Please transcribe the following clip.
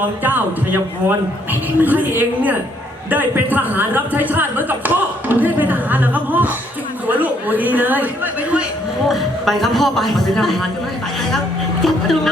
อมเจ้าชัยพร ให้เองเนี่ยได้เป็นทหารรับใช้ชาติเหมือนกับพ่อ ผมได้เป็นทหารเหรอครับพ่อ จริงเหรอลูก โอ้ดีเลย ไปด้วย ไปครับพ่อไป เป็นทหารใช่ไหม ไปครับ จับตัว